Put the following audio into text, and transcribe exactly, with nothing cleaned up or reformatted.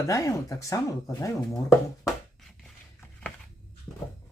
Викладаємо, так само викладаємо моркву.